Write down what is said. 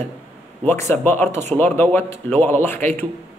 واكسب بقى ارتا سولار دوت اللي هو على الله حكايته.